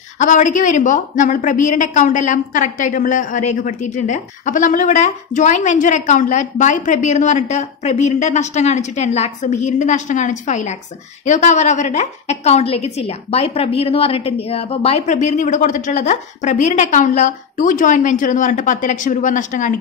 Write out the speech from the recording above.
അപ്പോൾ അവിടേക്ക് വരുമ്പോൾ നമ്മൾ പ്രബീറിന്റെ അക്കൗണ്ട് എല്ലാം കറക്റ്റായിട്ട് നമ്മൾ രേഖപ്പെടുത്തിയിട്ടുണ്ട്. അപ്പോൾ നമ്മളിവിടെ ജോയിന്റ് വെഞ്ചർ അക്കൗണ്ടിൽ ബൈ പ്രബീർ എന്ന് പറഞ്ഞിട്ട് പ്രബീറിന്റെ നഷ്ടം കാണിച്ച് 10 lakhs, മിഹിറിന്റെ നഷ്ടം കാണിച്ച് 5 lakhs. ഇതൊക്കെ അവർ അവരുടെ അക്കൗണ്ടിലേക്ക് ചെല്ലാം. ബൈ പ്രബീർ എന്ന് പറഞ്ഞിട്ട്, അപ്പോൾ ബൈ പ്രബീറിന് ഇവിടെ കൊടുത്തിട്ടുള്ളത് പ്രബീറിന്റെ അക്കൗണ്ടിൽ to joint venture എന്ന് പറഞ്ഞിട്ട് 10 ലക്ഷം രൂപ നഷ്ടം കാണിക്കുക.